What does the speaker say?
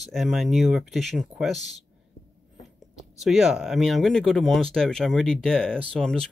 And my new repetition quest. So yeah, I mean, I'm going to go to Mondstadt, which I'm already there, so I'm just